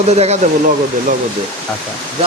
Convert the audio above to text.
দেখা দেবো, লগদে লগদে। আচ্ছা।